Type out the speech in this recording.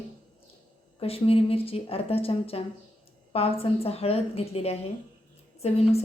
कश्मीरी मिरची अर्धा चमचा, पाव चमचा हळद घेतलेली आहे. चवीनुसार.